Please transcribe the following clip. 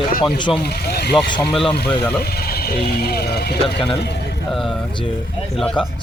পঞ্চম ব্লক সম্মেলন হয়ে গেল এই পিটার ক্যানেল যে এলাকা।